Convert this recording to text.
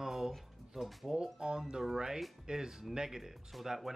The bolt on the right is negative, so that when